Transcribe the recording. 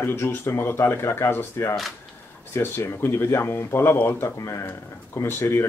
Giusto in modo tale che la casa stia assieme. Quindi vediamo un po' alla volta come inserire.